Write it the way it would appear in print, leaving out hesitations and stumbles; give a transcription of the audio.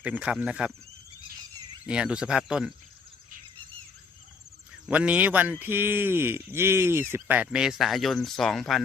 เต็มคำนะครับ เนี่ยดูสภาพต้น วันนี้วันที่ 28 เมษายน